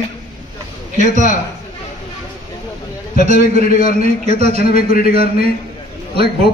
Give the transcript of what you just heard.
కేతా పెద్ద వెంకురెడ్డి గారిని, కేతా చిన్న వెంకురెడ్డి గారిని, అలాగే.